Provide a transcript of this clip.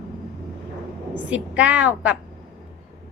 19กับ